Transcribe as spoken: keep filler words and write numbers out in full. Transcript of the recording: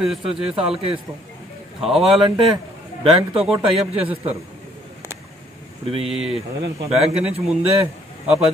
Register చేసి వాళ్ళకే ఇస్తాం. కావాలంటే బ్యాంకుతో కూడా టైఅప్ చేసేస్తారు. ఇప్పుడు ఈ బ్యాంక్ నుంచి ముందే ఆ పది.